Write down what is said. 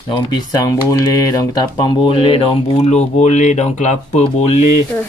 Daun pisang boleh, daun ketapang boleh, daun buluh boleh, daun kelapa boleh.